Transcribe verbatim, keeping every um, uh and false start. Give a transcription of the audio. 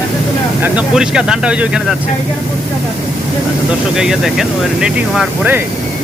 একদম পরিষ্কার ধানটা ওই যে ওইখানে যাচ্ছে। আচ্ছা দর্শক, এই যে দেখেন, নেটিং হওয়ার পরে।